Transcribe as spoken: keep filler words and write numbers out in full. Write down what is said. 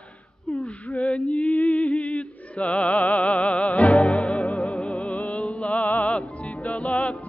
Жениться. Лапти да лапти.